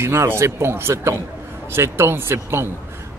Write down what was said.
Dinar, c'est bon, c'est ton. C'est ton, c'est bon.